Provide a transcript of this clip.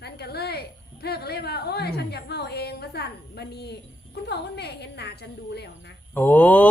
ฉันก็เลย เธอก็เลยว่า โอ้ย ฉันอยากเว้าเองว่าซั่นบัดนี้ คุณพ่อคุณแม่เห็นหน้าฉันดูแล้วนะ โอ้